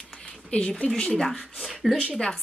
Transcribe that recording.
Et j'ai pris du cheddar. Le cheddar,